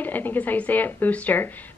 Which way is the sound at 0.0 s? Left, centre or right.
Left.